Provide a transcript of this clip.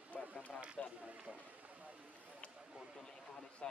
បាទកាមេរ៉ាតនហ្នឹងបាទកូនជលីខាដូច។